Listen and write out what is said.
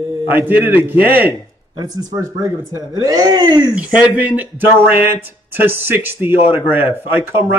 I did it again. And it's his first break if it's him. It is! Kevin Durant to 60 autograph. I come right.